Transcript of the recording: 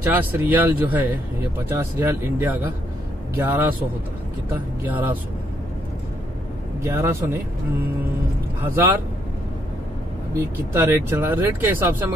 50 रियाल जो है, ये 50 रियाल इंडिया का 1100 होता। कितना? 1100, 1100 नहीं, 1000। अभी कितना रेट चल रहा है, रेट के हिसाब से।